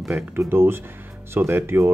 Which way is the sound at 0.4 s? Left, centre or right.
Right.